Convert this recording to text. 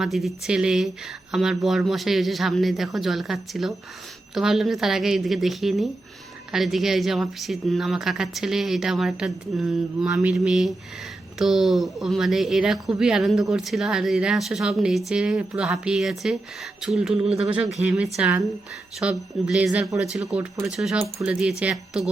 দিদির ছেলে, আমার বর মশাই ওই যে সামনে দেখো জল খাচ্ছিল। তো ভাবলাম যে তার আগে এদিকে দেখিয়ে নিই। আর এদিকে এই যে আমার পিসি, আমার কাকার ছেলে, এটা আমার একটা মামির মেয়ে। তো মানে এরা খুবই আনন্দ করছিল। আর এরা আসলে সব নেচে পুরো হাঁপিয়ে গেছে, চুল টুলগুলো দেখো সব ঘেমে চান, সব ব্লেজার পরেছিল, কোট পরেছিল, সব খুলে দিয়েছে, এত।